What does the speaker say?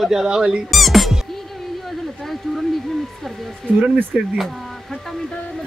ज़्यादा वाली। ठीक है, ये ऐसा लगता है चूरन बीच में मिक्स कर दिया उसके। चूरन मिक्स कर दिया। हाँ, खट्टा मीठा।